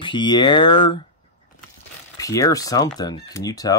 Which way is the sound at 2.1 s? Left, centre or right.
Centre.